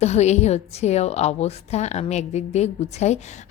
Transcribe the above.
তো এই হচ্ছে অবস্থা। আমি একদিক দিয়ে গুছাই।